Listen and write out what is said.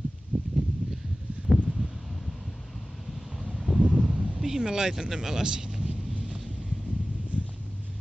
Mihin mä laitan nämä lasit?